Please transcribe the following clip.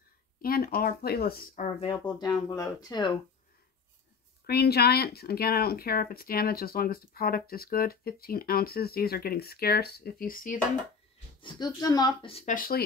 And our playlists are available down below too. Green Giant, again, I don't care if it's damaged as long as the product is good. 15 ounces. These are getting scarce. If you see them, scoop them up, especially